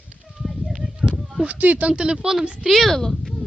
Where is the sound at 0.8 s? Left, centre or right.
Right.